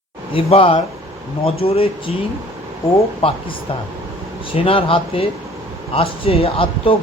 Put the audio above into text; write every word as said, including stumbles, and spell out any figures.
এবার নজরে চীন ও পাকিস্তান। সেনার হাতে আসছে আত্ম।